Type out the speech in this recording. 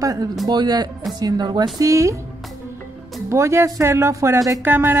Voy haciendo algo así. Voy a hacerlo afuera de cámara.